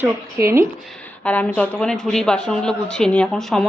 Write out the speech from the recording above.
ও খেয়ে নিক, আর আমি ততক্ষণে ঝুড়ির বাসনগুলো গুছিয়ে নিই। এখন সময়।